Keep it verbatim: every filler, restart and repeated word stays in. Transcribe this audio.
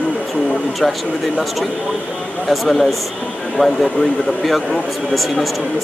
Through interaction with the industry, as well as while they're doing with the peer groups, with the senior students.